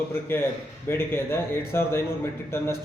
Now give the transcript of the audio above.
ಗೊಬ್ಬರಕ್ಕೆ ಬೇಡಿಕೆ ಇದೆ. 2500 ಮೆಟ್ರಿಕ್ ಟನ್ನಷ್ಟು.